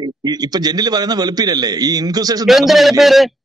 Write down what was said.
ഇപ്പൊ ജെന്റിൽ പറയുന്ന വെളുപ്പീരല്ലേ ഈ ഇൻക്വിസിഷൻ? എന്ത് വെളുപ്പീര്?